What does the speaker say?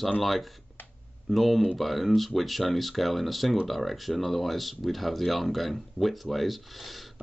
Unlike normal bones, which only scale in a single direction, otherwise we'd have the arm going widthways.